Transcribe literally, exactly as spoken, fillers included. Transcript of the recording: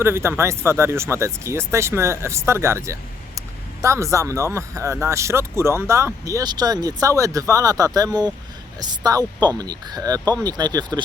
Dobry, witam Państwa, Dariusz Matecki. Jesteśmy w Stargardzie. Tam za mną, na środku ronda, jeszcze niecałe dwa lata temu stał pomnik. Pomnik najpierw, który